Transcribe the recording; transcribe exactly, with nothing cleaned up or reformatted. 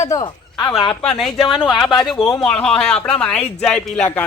તો. આ વાપા નહીં જવાનું, આ બાજુ બહુ મોણો હે, આપણામાં આવી જ જાય પીલા.